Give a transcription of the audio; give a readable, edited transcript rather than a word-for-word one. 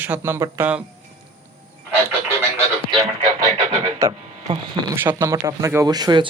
7 নাম্বারটা, তার 7 নাম্বারটা আপনাকে অবশ্যই হচ্ছে।